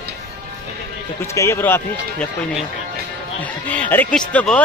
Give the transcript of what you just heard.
तो कुछ कहिए ब्रो आप ही, जब कोई नहीं है। अरे कुछ तो बोल।